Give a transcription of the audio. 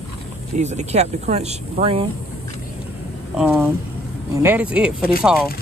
These are the Captain Crunch brand. And that is it for this haul.